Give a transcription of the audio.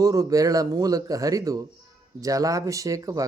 ತೋರು ಬೆರಳ ಮೂಲಕ ಹರಿದು ಜಲಾಭಿಷೇಕವಾಗುತ್ತದೆ.